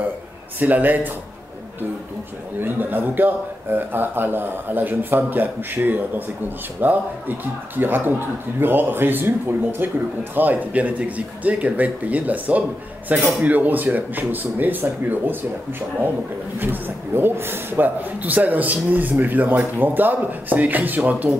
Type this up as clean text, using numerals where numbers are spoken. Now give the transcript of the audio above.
C'est la lettre donc on imagine d'un avocat à la jeune femme qui a accouché dans ces conditions-là et qui raconte, qui lui résume pour lui montrer que le contrat a bien été exécuté, qu'elle va être payée de la somme, 50 000 euros si elle a accouché au sommet, 5 000 euros si elle accouche avant, donc elle a touché ces 5 000 euros. Voilà. Tout ça est d'un cynisme évidemment épouvantable, c'est écrit sur un ton